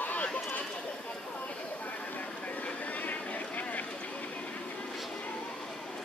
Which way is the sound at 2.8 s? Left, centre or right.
Left.